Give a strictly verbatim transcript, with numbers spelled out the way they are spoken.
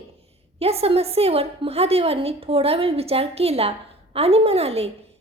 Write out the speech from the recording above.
या समस्येवर महादेवांनी थोडा वेळ विचार केला आणि म्हणाले.